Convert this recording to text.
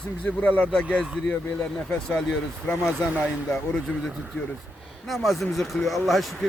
Bizi buralarda gezdiriyor, böyle nefes alıyoruz. Ramazan ayında orucumuzu tutuyoruz. Namazımızı kılıyor. Allah'a şükür.